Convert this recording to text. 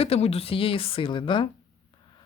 Битимуть з усієї сили, да?